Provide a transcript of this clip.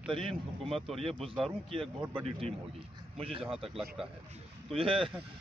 तरीन हुकूमत और ये बुज़दारों की एक बहुत बड़ी टीम होगी, मुझे जहाँ तक लगता है। तो ये।